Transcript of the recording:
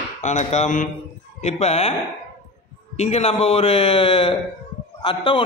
வணக்கம். இப்போ இங்கே நம்ம ஒரு அட்டை.